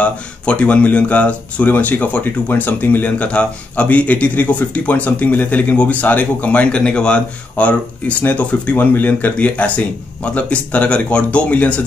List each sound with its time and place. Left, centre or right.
0.0 s speech: left